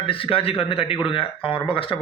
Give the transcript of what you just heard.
ஆர்டிஸ்ட்டுக்காச்சும் வந்து கட்டி கொடுங்க. அவங்க ரொம்ப கஷ்டப்படுறாங்க.